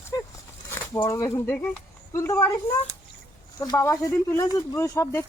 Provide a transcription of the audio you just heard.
বড় বেগুন দেখে তুলতে পারিস না? তোর বাবা সেদিন তুলেছে, সব।